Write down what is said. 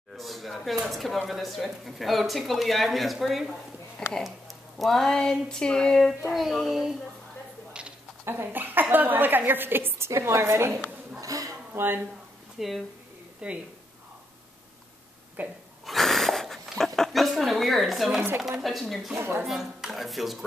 Here, let's come over this way. Okay. Oh, tickle the ivories for you? Okay. 1, 2, 3. Okay. I love the look on your face, too. One more, ready? 1, 2, 3. Good. Feels kind of weird, someone touching your keyboard, huh? It feels great.